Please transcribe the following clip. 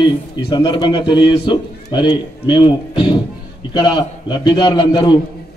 ఈ సందర్భంగా తెలియజేస్తూ మరి మేము ఇక్కడ లబ్ధిదారులందరూ.